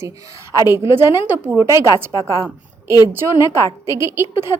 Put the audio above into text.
আর এগুলো জানেন তো পুরোটাই গাছ পাকা আম, এর জন্যে কাটতে গিয়ে একটু।